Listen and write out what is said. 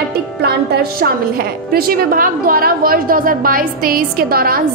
Planter शामिल है। कृषि विभाग द्वारा वर्ष 2022-23 के दौरान।